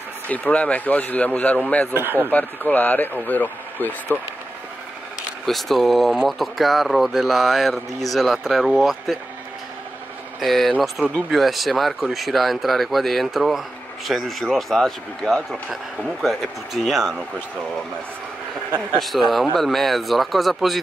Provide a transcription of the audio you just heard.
Il problema è che oggi dobbiamo usare un mezzo un po' particolare, ovvero questo motocarro della Air Diesel a tre ruote. E il nostro dubbio è se Marco riuscirà a entrare qua dentro. Se riuscirò a starci più che altro. Comunque è putiniano questo mezzo. Questo è un bel mezzo. La cosa positiva